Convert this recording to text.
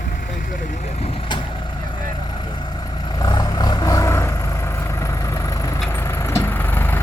(no speech)